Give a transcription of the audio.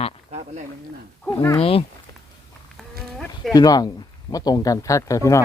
ครับ อันแรกแม่นหน้า คู่หน้า พี่น้อง มาตรงกันคักแท้พี่น้อง